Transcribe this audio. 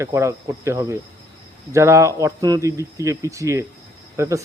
করতে হবে। যারা অর্থনৈতিক দিক থেকে পিছিয়ে তাদের।